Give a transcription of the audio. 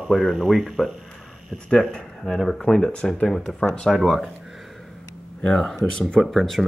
Later in the week, but it's dicked and I never cleaned it. Same thing with the front sidewalk. Yeah, there's some footprints from